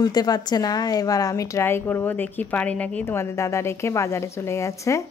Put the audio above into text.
খুলতে পারছে না। এবার আমি ট্রাই করব, দেখি পারি নাকি। তোমাদের দাদা রেখে বাজারে চলে গেছে।